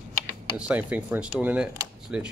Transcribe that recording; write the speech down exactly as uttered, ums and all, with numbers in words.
And same thing for installing it. It's literally